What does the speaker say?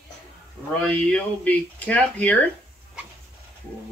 Ryobi cap here.